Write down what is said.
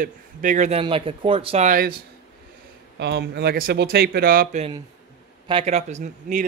Bigger than like a quart size. And like I said, we'll tape it up and pack it up as neat.